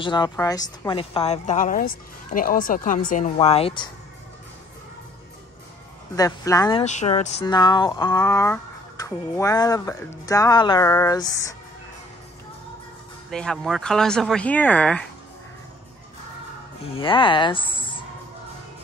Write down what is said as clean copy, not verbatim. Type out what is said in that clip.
Original price $25, and it also comes in white. The flannel shirts now are $12. They have more colors over here. Yes.